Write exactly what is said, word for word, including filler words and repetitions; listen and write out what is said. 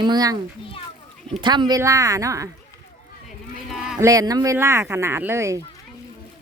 เมือง ทำเวลาเนาะ แล่นน้ำเวลาขนาดเลย